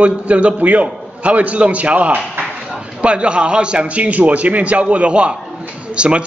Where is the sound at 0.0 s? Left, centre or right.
Right.